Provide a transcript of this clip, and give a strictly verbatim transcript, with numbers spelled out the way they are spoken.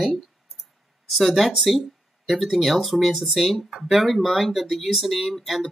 So that's it. Everything else remains the same. Bear in mind that the username and the